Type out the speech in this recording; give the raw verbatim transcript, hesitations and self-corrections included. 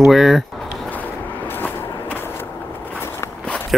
Where.